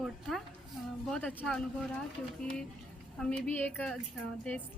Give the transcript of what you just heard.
था। बहुत अच्छा अनुभव रहा क्योंकि हमें भी एक देश।